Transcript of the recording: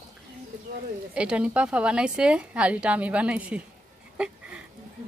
এটা নিপাফা বানাইছে আর এটা আমি বানাইছি।